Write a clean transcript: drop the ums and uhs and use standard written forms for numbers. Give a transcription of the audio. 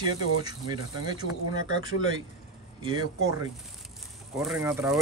7 o 8. Mira, están hechos una cápsula ahí y ellos corren a través.